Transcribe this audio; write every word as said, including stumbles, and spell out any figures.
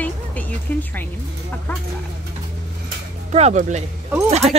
Think that you can train a crocodile? Probably. Oh, I